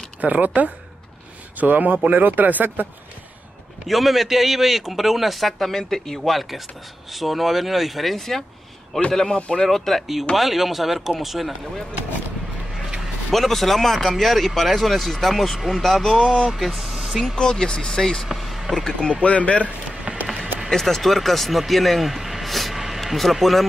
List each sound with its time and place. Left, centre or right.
0.2 s speech: right
1.6 s speech: right
3.8 s speech: centre
12.7 s a sound: centre
13.3 s speech: centre
17.4 s speech: centre
18.3 s a sound: centre
18.9 s speech: centre
20.1 s run: centre
20.7 s speech: centre